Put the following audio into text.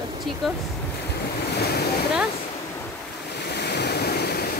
Los chicos de atrás.